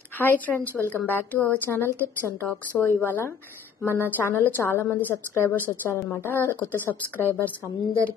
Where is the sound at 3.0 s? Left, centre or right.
Left.